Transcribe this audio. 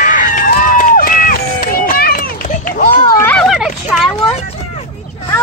Oh, I want to try one.